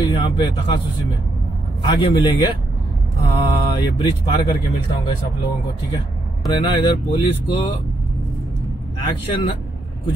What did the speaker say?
यहाँ पे तखासुसी में आगे मिलेंगे, ये ब्रिज पार करके मिलता हूँ गाइस आप लोगों को, ठीक है। और है ना इधर पुलिस को एक्शन कुछ।